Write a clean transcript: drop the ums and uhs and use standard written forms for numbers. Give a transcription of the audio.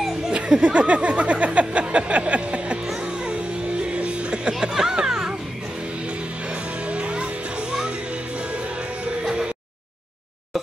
Get off!